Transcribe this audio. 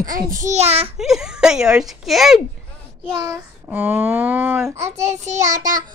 I'm here. You're scared? Yeah. Oh. I can see the.